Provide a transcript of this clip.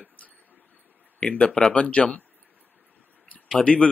இந்த பிரபஞ்சம் பதிவு.